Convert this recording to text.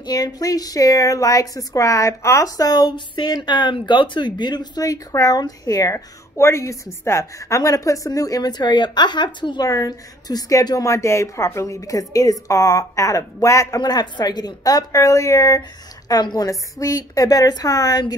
And please share, like, subscribe. Also, go to Beautifully Crowned Hair. Order you some stuff. I'm going to put some new inventory up. I have to learn to schedule my day properly because it is all out of whack. I'm going to have to start getting up earlier. I'm going to sleep a better time.